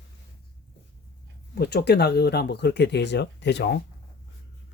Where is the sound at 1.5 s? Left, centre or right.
Left.